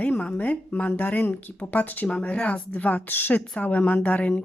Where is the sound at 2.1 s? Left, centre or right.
Centre.